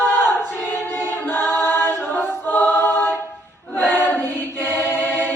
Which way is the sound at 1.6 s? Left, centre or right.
Left.